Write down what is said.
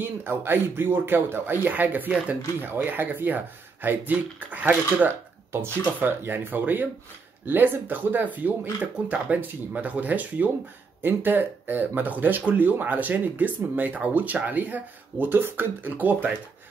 أو اي pre-workout أو اي حاجة فيها تنبيه أو اي حاجة فيها هيديك حاجة كده تنشيطه يعني فورية، لازم تاخدها في يوم انت تكون تعبان فيه، ما تاخدهاش في يوم انت ما تاخدهاش كل يوم علشان الجسم ما يتعودش عليها وتفقد القوة بتاعتها.